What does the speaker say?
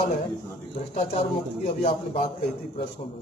है भ्रष्टाचार मुक्त की अभी आपने बात कही थी प्रेस में।